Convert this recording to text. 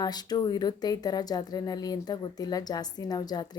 ಅಷ್ಟು ಇರುತ್ತೆ ಈ ಥರ ಜಾತ್ರೆಯಲ್ಲಿ ಅಂತ ಗೊತ್ತಿಲ್ಲ. ಜಾಸ್ತಿ ನಾವು ಜಾತ್ರೆ.